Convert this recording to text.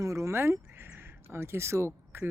으로만 계속.